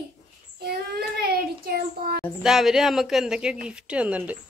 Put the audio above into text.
എന്ന് മേടിക്കാൻ. ഇത് അവര് നമുക്ക് എന്തൊക്കെയോ ഗിഫ്റ്റ് തന്നിട്ടുണ്ട്.